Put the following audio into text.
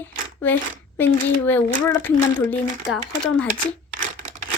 왠지 왜 오로라핑만 돌리니까 허전하지?